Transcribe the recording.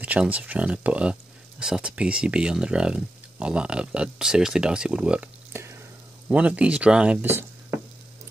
The chance of trying to put a SATA PCB on the drive and all that, I seriously doubt it would work. One of these drives.